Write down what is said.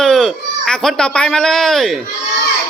อ คนต่อไปมาเลย